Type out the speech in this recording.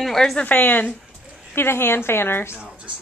Where's the fan? Be the hand fanners.